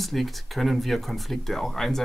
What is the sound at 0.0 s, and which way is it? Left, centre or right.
Speech, centre.